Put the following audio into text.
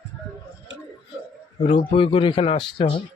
Ropeway করে এখানে আসতে হয়।